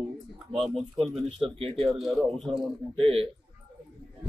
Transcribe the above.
మా municipal minister KTR గారు అవసరం అనుకుంటే.